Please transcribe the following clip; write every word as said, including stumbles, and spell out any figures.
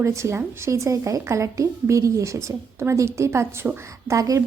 করেছিলাম সেই জায়গায় কালারটি বেরিয়ে এসেছে। তোমরা দেখতেই পাচ্ছ দাগের।